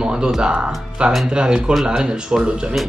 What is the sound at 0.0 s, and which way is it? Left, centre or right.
Music, right.